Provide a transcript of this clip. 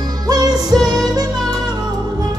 We sitting out.